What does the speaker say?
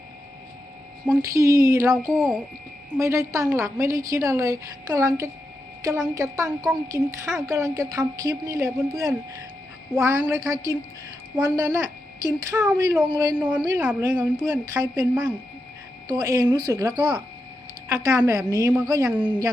บางทีเราก็ไม่ได้ตั้งหลักไม่ได้คิดอะไรกำลังจะตั้งกล้องกินข้าวกำลังจะทำคลิปนี่แหละเพื่อนๆวางเลยค่ะกิน วันนั้นน่ะกินข้าวไม่ลงเลยนอนไม่หลับเลยค่ะเพื่อนๆใครเป็นบ้าง ตัวเองรู้สึกแล้วก็ อาการแบบนี้มันก็ยัง